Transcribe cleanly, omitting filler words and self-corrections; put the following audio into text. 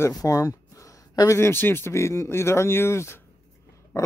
It for him. Everything seems to be either unused or